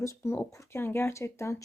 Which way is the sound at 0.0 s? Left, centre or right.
Left.